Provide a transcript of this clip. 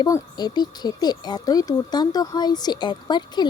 এবং এটি খেতে এতই দুর্দান্ত হয় যে একবার খেলে।